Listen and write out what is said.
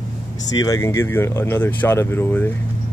See if I can give you another shot of it over there.